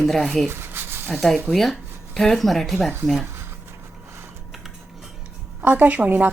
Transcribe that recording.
केंद्र आहे. आता ऐकूया ठळक मराठी बातम्या. आकाशवाणी.